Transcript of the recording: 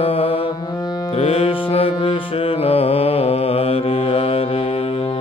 Krishna Krishna, Hare Hare.